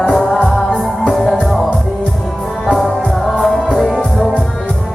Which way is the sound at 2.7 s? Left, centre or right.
Centre.